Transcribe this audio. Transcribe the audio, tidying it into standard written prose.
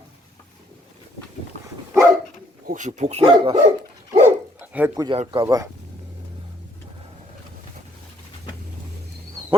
혹시 복숭이가 해꾸지 할까봐.